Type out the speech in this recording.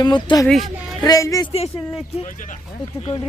Muthambi railway സ്റ്റേഷനിലേക്ക് എത്തിക്കൊണ്ടിരിക്കും.